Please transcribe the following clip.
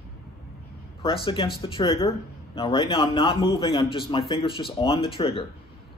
Press against the trigger. Now right now I'm not moving, my finger's just on the trigger.